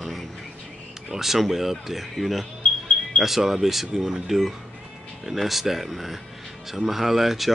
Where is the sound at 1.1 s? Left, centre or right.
Centre.